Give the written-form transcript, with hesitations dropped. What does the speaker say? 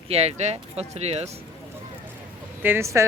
Yerde oturuyoruz. Deniz.